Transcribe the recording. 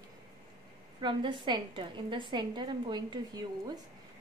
From the center, in the center I'm going to use